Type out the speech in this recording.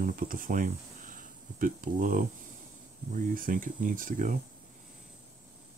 Want to put the flame a bit below where you think it needs to go.